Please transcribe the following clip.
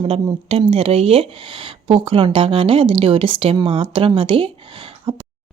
നമ്മുടെ മുറ്റം നിറയെ പൂക്കളുണ്ടാകാൻ അതിന്റെ ഒരു സ്റ്റെം മാത്രം മതി.